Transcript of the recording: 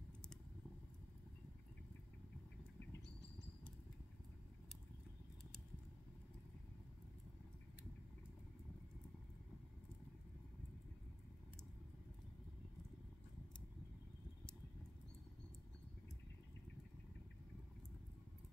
(no speech)